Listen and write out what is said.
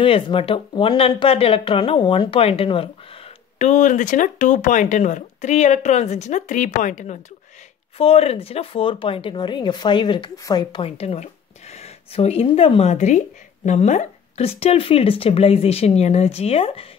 S மட்டும். One unpaired எலக்ட்ரான்னா 1 பாயிண்ட்டுன்னு வரும். Two இருந்துச்சுன்னா 2 பாயிண்ட்டுன்னு வரும். த்ரீ எலக்ட்ரான்ஸ் இருந்துச்சுன்னா 3 பாயிண்ட்டுன்னு வந்துடும். ஃபோர் இருந்துச்சுன்னா 4 பாயிண்ட்டுன்னு வரும். இங்கே ஃபைவ் இருக்குது, 5 பாயிண்ட்டுன்னு வரும். ஸோ இந்த மாதிரி நம்ம crystal field stabilisation எனர்ஜியை.